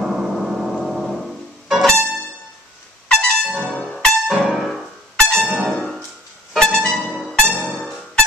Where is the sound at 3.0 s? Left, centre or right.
Left.